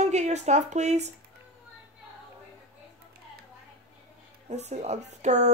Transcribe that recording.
Get your stuff, please? This is, I'm scared.